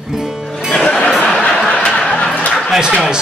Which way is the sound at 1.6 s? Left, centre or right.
Left.